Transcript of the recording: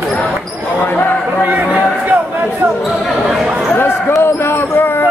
All right, let's go, Malvern.